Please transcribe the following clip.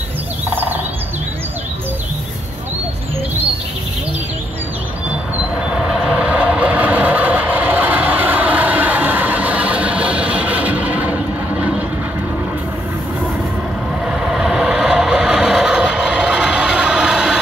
(no speech)